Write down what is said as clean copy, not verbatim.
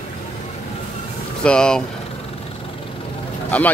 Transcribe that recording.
So I might.